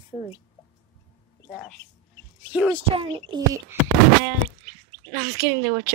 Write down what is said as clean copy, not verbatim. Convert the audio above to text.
Food. There. He was trying to eat, and I was getting the witch.